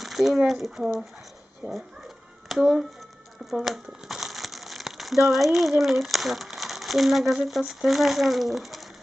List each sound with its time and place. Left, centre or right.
0.0 s a sound: centre
0.7 s speech: centre
1.6 s speech: right
2.6 s speech: centre